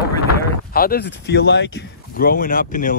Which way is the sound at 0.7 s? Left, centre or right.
Left.